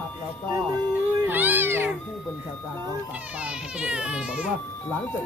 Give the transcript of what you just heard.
แล้วก็ ทางรองผู้บัญชาการกองปราบปรามพันตำรวจเอกอเนกบอกด้วยว่าหลังจาก